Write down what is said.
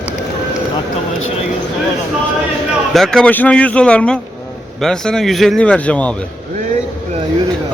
Dakika başına 100 dolar almış. Dakika başına 100 dolar mı? Ben sana 150 vereceğim abi. Evet be, yürü be.